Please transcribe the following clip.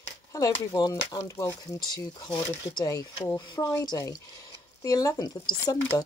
Hello everyone and welcome to Card of the Day for Friday, the 11th of December.